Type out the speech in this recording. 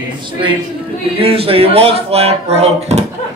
Streets. He usually was flat broke.